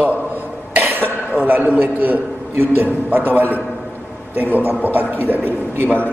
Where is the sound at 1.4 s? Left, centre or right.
Right.